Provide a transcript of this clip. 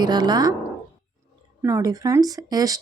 ಇರಲ್ಲ. ನೋಡಿ ಫ್ರೆಂಡ್ಸ್, ಎಷ್ಟು.